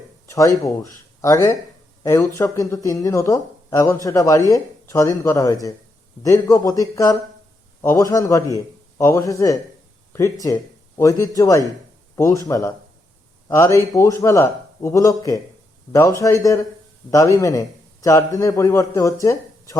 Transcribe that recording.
6 পৌষ। আগে এই উৎসব কিন্তু 3 দিন হতো, এখন সেটা বাড়িয়ে 6 দিন করা হয়েছে। দীর্ঘ প্রতীক্ষার অবসান ঘটিয়ে অবশেষে ফিরছে ঐতিহ্যবাহী পৌষ মেলা। আর এই পৌষ মেলা উপলক্ষে ব্যবসায়ীদের দাবি মেনে 4 দিনের পরিবর্তে হচ্ছে 6।